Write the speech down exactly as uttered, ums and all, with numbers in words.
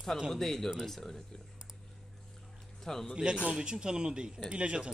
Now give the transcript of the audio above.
Tanımlı Tanımlı değil diyor değil. Mesela, örnek veriyorum. Tanımlı değil. İlaç Olduğu için tanımlı değil. İlaca Evet, çok.